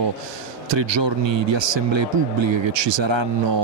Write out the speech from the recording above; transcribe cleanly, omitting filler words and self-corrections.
3 giorni di assemblee pubbliche che ci saranno.